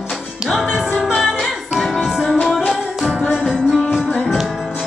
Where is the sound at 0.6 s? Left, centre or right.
Centre.